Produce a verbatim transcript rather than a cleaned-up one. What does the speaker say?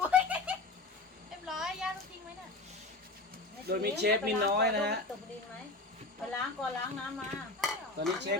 เรียบร้อยย่าต้องทิ้งไหมเนี่ย โดยมีเชฟมินน้อยนะฮะ ตกดินไหมไปล้างก่อนล้างน้ำมา ตอนนี้เชฟ